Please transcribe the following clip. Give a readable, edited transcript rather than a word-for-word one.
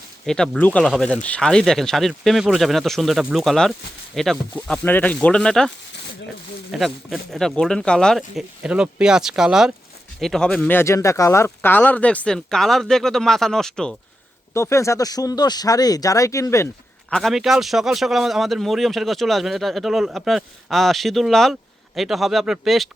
এটা blue colour হবে। দেন শাড়ি দেখেন, শাড়ির প্রেমে পড়ে যাবেন, এত সুন্দর এটা ব্লু কালার। এটা আপনার এটা কি গোল্ডেন? এটা এটা এটা গোল্ডেন কালার। এটা হলো পেঁয়াজ কালার, এটা হবে magenta colour. Colour দেখছেন, কালার দেখলে তো মাথা নষ্ট। তো ফ্রেন্ডস, এত সুন্দর শাড়ি যারাই কিনবেন আগামীকাল সকাল সকাল আমাদের মরিয়ম শাড়ির কাছে চলে আসবেন। এটা এটা হলো আপনার সিঁদুর লাল, এটা হবে আপনার পেস্ট।